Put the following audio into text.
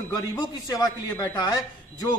गरीबों की सेवा के लिए बैठा है, जो।